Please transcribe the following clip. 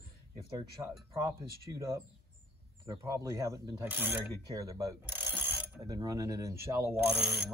If their prop is chewed up, they probably haven't been taking very good care of their boat. They've been running it in shallow water and